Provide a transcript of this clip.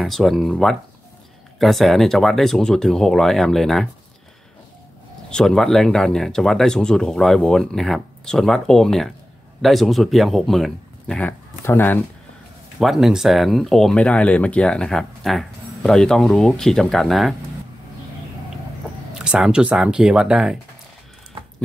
ส่วนวัด กระแสเนี่ยจะวัดได้สูงสุดถึง 600 แอมป์เลยนะ ส่วนวัดแรงดันเนี่ยจะวัดได้สูงสุด 600 โวลต์นะครับ ส่วนวัดโอห์มเนี่ย ได้สูงสุดเพียง 60,000 นะฮะเท่านั้น วัด 100,000 โอห์มไม่ได้เลยเมื่อกี้นะครับอ่ะเราจะต้องรู้ขีดจำกัดนะ 3.3K วัดได้